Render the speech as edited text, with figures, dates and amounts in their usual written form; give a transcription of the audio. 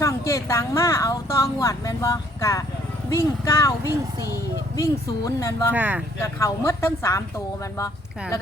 ช่องเจตังมาเอาตองวดแม่นบ่กะวิ่ง9วิ่ง4วิ่ง0แม่นบ่ ค่ะ กะเข้าหมดทั้ง3ตัวแม่นบ่ ค่ะ